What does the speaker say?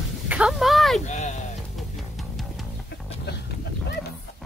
Come on!